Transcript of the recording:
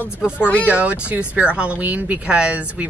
Before we go to Spirit Halloween, because we